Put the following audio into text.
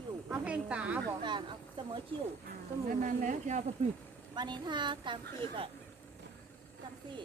เอาเพลงตาบอก กลางเอาเสมอคิ้ว นั่นแล้วเจ้าก็ผิด วันนี้ถ้ากลางปีกอะจังซี่